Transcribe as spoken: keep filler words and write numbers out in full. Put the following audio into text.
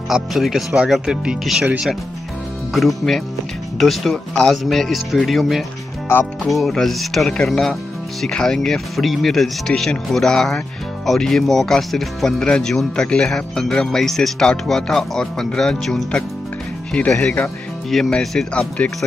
आप सभी का स्वागत है डी की सॉल्यूशन ग्रुप में। दोस्तों, आज मैं इस वीडियो में आपको रजिस्टर करना सिखाएंगे। फ्री में रजिस्ट्रेशन हो रहा है और ये मौका सिर्फ पंद्रह जून तक ले है। पंद्रह मई से स्टार्ट हुआ था और पंद्रह जून तक ही रहेगा। ये मैसेज आप देख सकते।